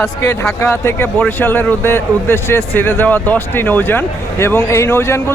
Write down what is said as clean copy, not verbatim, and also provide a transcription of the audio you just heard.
আজকে ঢাকা থেকে বরিশালের উদ্দেশ্যে ছেড়ে যাওয়া 10টি নৌযান এবং এই নৌযানগুলো।